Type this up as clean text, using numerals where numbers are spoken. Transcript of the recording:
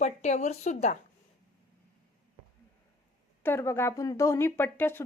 पट्ट्यावर सुद्धा. तर बघा, आपण दोन्ही पट्ट्या सुद्धा.